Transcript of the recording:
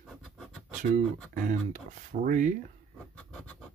2 and 3.